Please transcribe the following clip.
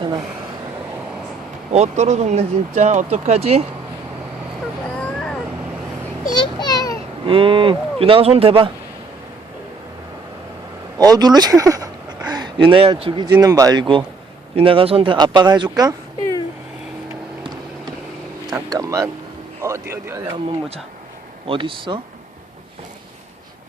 괜찮아. 어, 떨어졌네 진짜. 어떡하지? 유나가 손 대봐. 어, 누르지. 유나야, 죽이지는 말고. 유나가 손 대. 아빠가 해줄까? 응. 잠깐만. 어디 어디 어디 한번 보자. 어딨어?